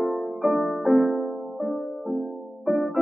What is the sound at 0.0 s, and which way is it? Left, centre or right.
Music, centre.